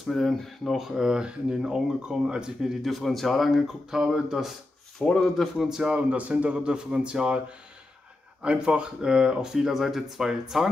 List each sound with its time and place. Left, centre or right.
0.0 s speech: centre
0.7 s speech: centre
2.8 s speech: centre
5.0 s speech: centre
5.7 s speech: centre
5.9 s a man's voice: right
6.5 s a man's voice: centre